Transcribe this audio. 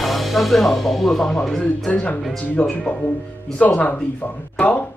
那最好的保护的方法就是增强你的肌肉，去保护你受伤的地方。好。